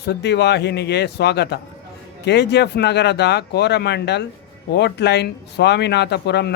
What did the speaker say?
ಸುದ್ದಿವಾಹಿನಿಗೆ ಸ್ವಾಗತ. ಕೆಜಿಎಫ್ ನಗರದ ಕೋರಮಂಡಲ್ ಓಟ್ಲೈನ್ ಸ್ವಾಮಿನಾಥಪುರಂ.